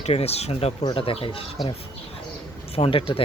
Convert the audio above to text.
Train স্টেশনটা পুরোটা দেখাই, মানে ফ্রন্টেরটা।